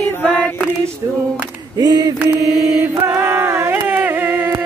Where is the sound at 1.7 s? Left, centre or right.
Right.